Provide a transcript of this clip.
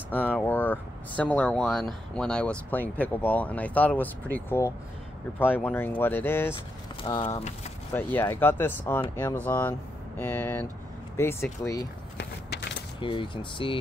Or similar one when I was playing pickleball, and I thought it was pretty cool. You're probably wondering what it is, but yeah, I got this on Amazon, and basically here you can see.